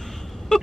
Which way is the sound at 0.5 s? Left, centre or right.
Centre.